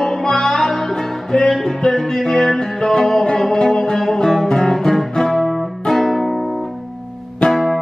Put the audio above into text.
Un mal entendimiento.